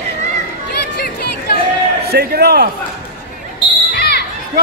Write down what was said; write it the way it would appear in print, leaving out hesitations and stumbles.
Get your takedown. Shake it off.